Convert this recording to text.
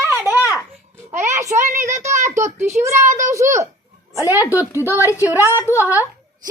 હેડે? અરે, શો નહીં જતો, આ ધોતી શિવરાવા દઉં છું. અલે, આ ધોતી તો વળી શિવરાવાતું હ.